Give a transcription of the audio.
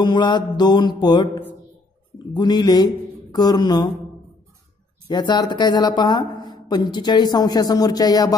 मुळात 2 पट गुणिले कर्ण. याचा अर्थ काय झाला पहा, 45 अंशासमोरच्या या.